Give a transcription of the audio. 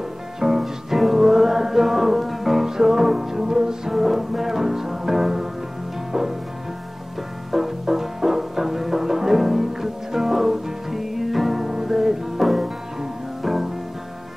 Just do what I done, talk to a Samaritan. I know if they could talk to you, they'd let you know.